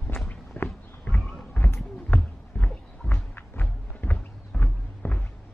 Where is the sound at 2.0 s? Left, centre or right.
Left.